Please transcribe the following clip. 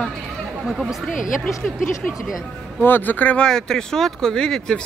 Мы побыстрее. Я перешлю тебе. Вот, закрывают решетку, видите,